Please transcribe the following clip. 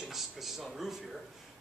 Because he's on the roof here.